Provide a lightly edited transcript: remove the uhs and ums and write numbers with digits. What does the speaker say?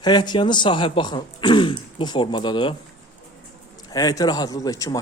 Həyətyanı sahə baxın bu formadadır. Həyətə rahatlıqla iki maşın.